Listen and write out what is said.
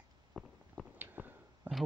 I hope.